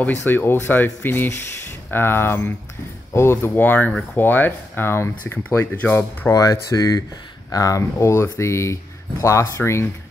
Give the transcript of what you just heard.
Obviously also finish all of the wiring required to complete the job prior to all of the plastering.